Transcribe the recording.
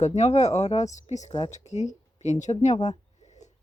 Tygodniowe oraz pisklaczki pięciodniowe.